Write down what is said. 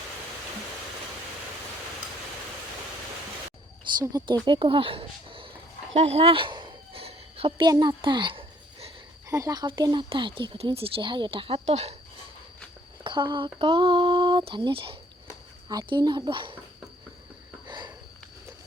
Xong cái chị bé cô la la khó biên nó ta la la khó biên nó ta chị của chúng chị hay giờ đặt tôi khó có chẳng nên à chị nó đua.